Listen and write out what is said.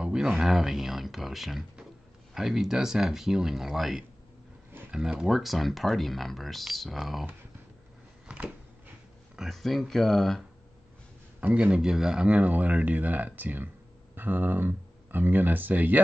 We don't have a healing potion. Ivy does have healing light, and that works on party members, so I think I'm gonna give that. I'm gonna let her do that too. I'm gonna say,